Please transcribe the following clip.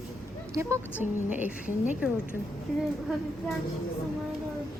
Ne baktın yine Eflin? Ne gördün? Bir de hafiften şu kısımlara doğru.